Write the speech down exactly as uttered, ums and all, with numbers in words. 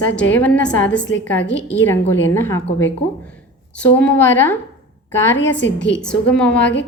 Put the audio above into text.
ಜಯವನ್ನು ಸಾಧಿಸಲಿಕ್ಕಾಗಿ ಈ ರಂಗೋಲಿಯನ್ನು ಹಾಕೋಬೇಕು. ಸೋಮವಾರ ಕಾರ್ಯಸಿದ್ಧಿ, ಸುಗಮವಾಗಿ.